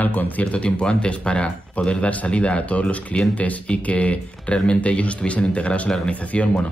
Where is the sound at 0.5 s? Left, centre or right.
Left.